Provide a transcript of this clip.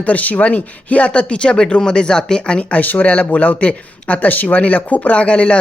तर शिवानी ही आता तिच्या बेडरूममध्ये जाते आणि ऐश्वर्याला बोलावते. आता शिवानीला खूप राग आलेला.